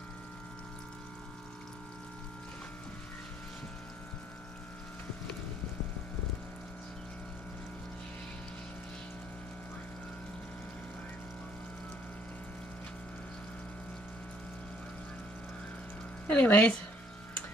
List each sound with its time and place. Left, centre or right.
16.3 s speech: left